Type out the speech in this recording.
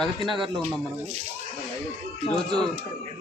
ప్రగతి నగర్లో ఉన్నాం మనము. ఈరోజు.